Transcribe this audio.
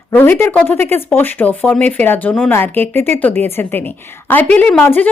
রোহিতের কথা থেকে স্পষ্ট, ফর্মে ফেরার জন্য নায়ারকে কৃতিত্ব দিয়েছেন তিনি। আইপিএল এর মাঝে।